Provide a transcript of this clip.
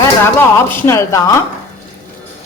ரவை ஆப்ஷனல் தான்.